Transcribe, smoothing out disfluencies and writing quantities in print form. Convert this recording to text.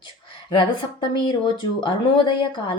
రథసప్తమి రోజు అరుణోదయ కాలం.